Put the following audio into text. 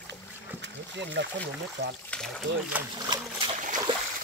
Trước tiên là con nó mới toàn.